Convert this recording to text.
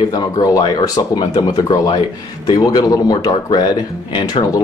Give them a grow light or supplement them with a grow light, they will get a little more dark red and turn a little